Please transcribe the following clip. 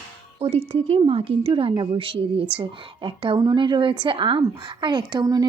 ওদিক থেকে মা কিন্তু রান্না বসিয়ে দিয়েছে। একটা উনুনে রয়েছে আম আর একটা উনুনে।